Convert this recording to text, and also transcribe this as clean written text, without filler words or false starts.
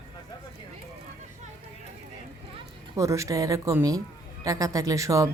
পুরুষটা এরকমই, টাকা থাকলে সব।